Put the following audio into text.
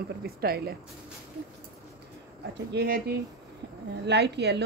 पर भी स्टाइल है। अच्छा, ये है जी लाइट येलो।